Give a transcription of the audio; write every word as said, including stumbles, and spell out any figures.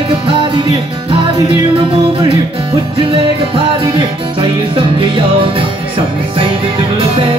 Up, Paddy dear, Paddy dear, come over here. Put your leg up, Paddy dear, try and stop your yawning. Some say the devil a bed.